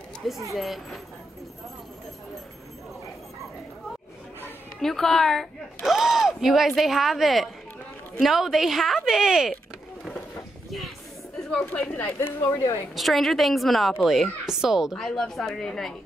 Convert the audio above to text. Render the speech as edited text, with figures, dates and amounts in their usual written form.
This is it. New car. You guys, they have it. No, they have it. Yes. This is what we're playing tonight. This is what we're doing. Stranger Things Monopoly. Sold. I love Saturday night.